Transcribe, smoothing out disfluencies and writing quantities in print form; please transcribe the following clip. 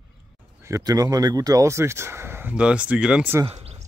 Hier habt ihr nochmal eine gute Aussicht. Da ist die Grenze.